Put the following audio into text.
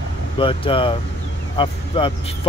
But I